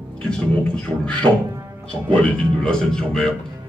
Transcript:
Qu'il se montre sur le champ, sans quoi les villes de La Seyne-sur-Mer.